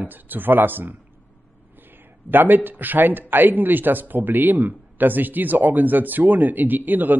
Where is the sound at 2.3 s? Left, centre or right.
Right.